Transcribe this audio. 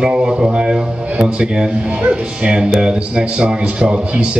Norwalk, Ohio, once again, and this next song is called He Said.